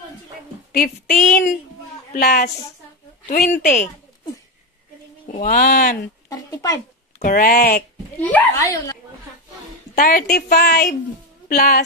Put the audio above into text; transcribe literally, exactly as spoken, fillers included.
fifteen plus twenty. One. thirty-five. Correct. Yeah. thirty-five plus